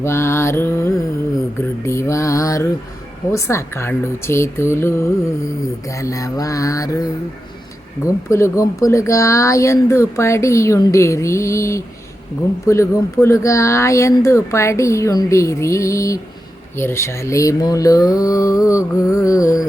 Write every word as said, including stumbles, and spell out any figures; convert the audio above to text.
వారు గ్రుడ్డివారు ఊస కాళ్ళు చేతులు గలవారు గుంపులు గుంపులుగా యందు పడియుండిరి, గుంపులు గుంపులుగా యందు పడియుండిరి యెరూషలేములో.